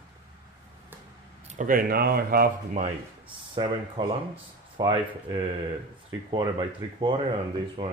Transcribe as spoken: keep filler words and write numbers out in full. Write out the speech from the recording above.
Okay, now I have my seven columns, five uh, three quarter by three quarter, and this one.